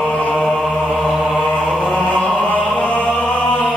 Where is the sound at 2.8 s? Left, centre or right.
Left.